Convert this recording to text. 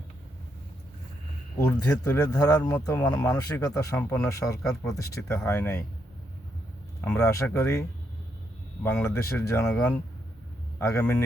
ঊর্ধ্বে তুলে ধরার মতো মানসিকতা সম্পন্ন সরকার প্রতিষ্ঠিত হয় নাই। আমরা আশা করি বাংলাদেশের জনগণ আগামী।